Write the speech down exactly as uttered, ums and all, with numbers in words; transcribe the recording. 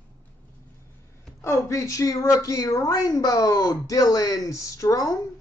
O P C Rookie Rainbow, Dylan Strome.